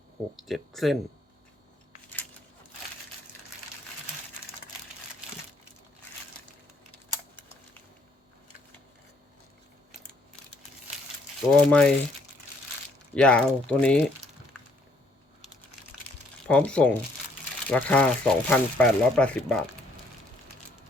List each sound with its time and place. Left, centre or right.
0.4 s speech: centre
11.7 s speech: centre
13.1 s speech: centre
16.5 s speech: centre